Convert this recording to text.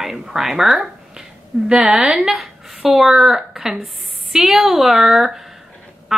Primer. Then for concealer,